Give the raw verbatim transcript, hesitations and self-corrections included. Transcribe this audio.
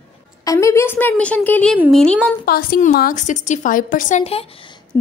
M B B S में admission के लिए minimum passing marks sixty five percent है।